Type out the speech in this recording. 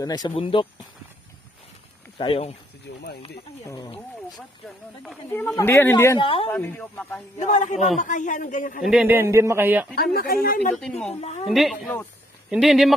Sanay sa bundok. Tayong. Si Joma, hindi. Oo. Hindi yan, hindi yan. Lumalaki ba ang makahiya ng ganyan Hindi yan makahiya. Ang makahiya ay dito lang. Hindi. Hindi.